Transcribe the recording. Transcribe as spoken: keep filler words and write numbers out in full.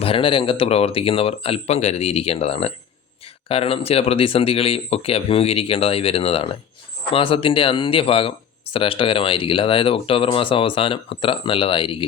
ഭരണരംഗത്ത് പ്രവർത്തിക്കുന്നവർ അല്പം കരുതിയിരിക്കേണ്ടതാണ്. കാരണം ചില പ്രതിസന്ധികളെയും ഒക്കെ അഭിമുഖീകരിക്കേണ്ടതായി വരുന്നതാണ്. മാസത്തിന്റെ അന്ത്യഭാഗം ശ്രേഷ്ഠകരമായിരിക്കില്ല. അതായത് ഒക്ടോബർ മാസം അവസാനം അത്ര നല്ലതായിരിക്കില്ല.